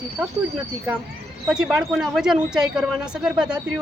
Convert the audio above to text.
થતું જ નથી કામ. પછી બાળકોના વજન ઊંચાઈ કરવાના, સગર્ભા ધાત્રીઓ.